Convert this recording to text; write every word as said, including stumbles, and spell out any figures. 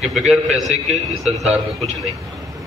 कि बगैर पैसे के इस संसार में कुछ नहीं।